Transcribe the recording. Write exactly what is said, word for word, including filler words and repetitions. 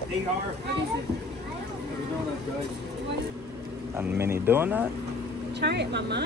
They are. And mini donut. Try it, Mama.